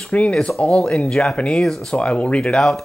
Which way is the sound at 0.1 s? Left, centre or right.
Left.